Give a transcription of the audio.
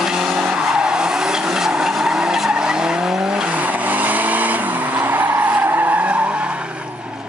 (no speech)